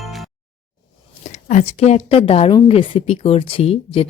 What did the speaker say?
আজকে একটা দারুণ রেসিপি করছি, যেটা।